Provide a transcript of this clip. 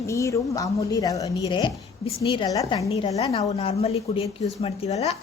ನೀರು ಮಾಮೂಲಿ ನೀರೇ, ಬಿಸಿನೀರಲ್ಲ, ತಣ್ಣೀರಲ್ಲ. ನಾವು ನಾರ್ಮಲಿ ಕುಡಿಯೋಕ್ಕೆ ಯೂಸ್ ಮಾಡ್ತೀವಲ್ಲ.